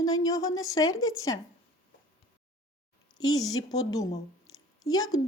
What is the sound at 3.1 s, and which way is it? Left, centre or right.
Speech, centre.